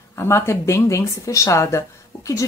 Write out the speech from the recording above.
A mata é bem densa e fechada, o que